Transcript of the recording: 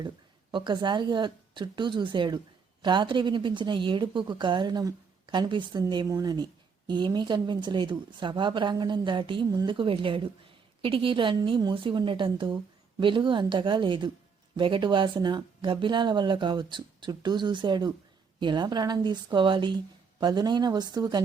ఒక్కసారిగా చుట్టూ చూశాడు. రాత్రి వినిపించిన ఏడుపుకు కారణం కనిపిస్తుందేమోనని. ఏమీ కనిపించలేదు. సభా ప్రాంగణం దాటి ముందుకు వెళ్ళాడు. కిటికీలు అన్నీ మూసి ఉండటంతో వెలుగు అంతగా లేదు. వెగటు వాసన గబ్బిలాల వల్ల కావచ్చు. చుట్టూ చూశాడు. ఎలా ప్రాణం తీసుకోవాలి? పదునైన వస్తువు.